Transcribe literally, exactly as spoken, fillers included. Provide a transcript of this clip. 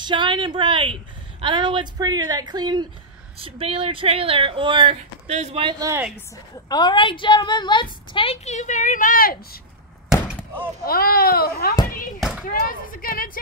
Shining bright. I don't know what's prettier, that clean baler trailer or those white legs. All right, gentlemen, let's take you very much. Oh, how many throws is it gonna take?